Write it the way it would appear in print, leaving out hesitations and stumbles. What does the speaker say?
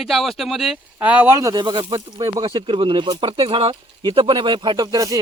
अवस्थेमध्ये वाळून जाते. बघा, बघा शेतकरी बंधू, प्रत्येक झाडा इथं पण आहे फायटोप्थेराचे.